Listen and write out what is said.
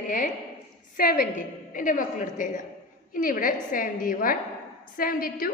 70 എന്റെ മക്കളെടുത്ത് എഴുതാം. ഇനി ഇവിടെ 71, 72.